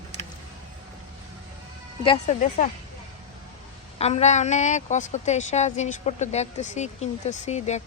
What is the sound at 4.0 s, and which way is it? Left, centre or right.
A woman's voice, left.